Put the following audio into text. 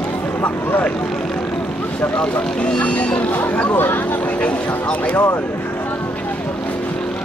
Backyard. Shout out sa Team Dragon. Okay, shout out, idol.